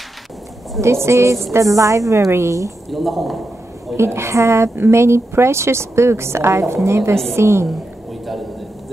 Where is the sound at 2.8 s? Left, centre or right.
Centre.